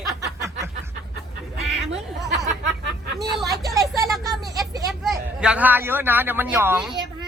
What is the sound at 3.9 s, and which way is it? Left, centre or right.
A man's voice, centre.